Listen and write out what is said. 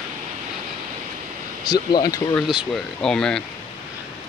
Zip line tour this way. Oh man.